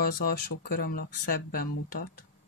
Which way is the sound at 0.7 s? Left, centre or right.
Left.